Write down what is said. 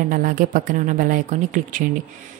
And అలాగే పక్కనే ఉన్న బెల్ ఐకాన్ని క్లిక్ చేయండి.